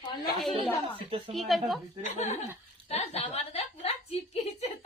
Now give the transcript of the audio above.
কি করবো? তার জামাটা দেখ পুরা চিপকেছে।